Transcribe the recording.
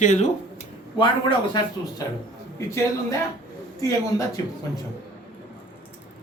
చేదు వాడు కూడా ఒకసారి చూస్తాడు. ఇది చేదు ఉందా తీయగుందా చెప్పు కొంచెం.